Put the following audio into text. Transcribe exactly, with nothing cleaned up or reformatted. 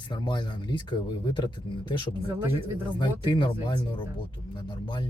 З нормальною англійською ви витратите на те, щоб знайти, Залежить від роботи, знайти нормальну позиції, так. роботу на нормальній.